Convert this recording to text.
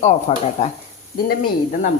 ഓഫാക്കട്ടെ. ഇതിന്റെ മീതെ.